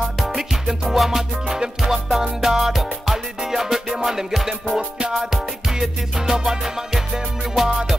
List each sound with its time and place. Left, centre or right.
0.4 s music: centre
4.7 s music: right
5.3 s music: centre